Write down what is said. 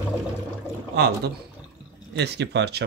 Aldım. Eski parça.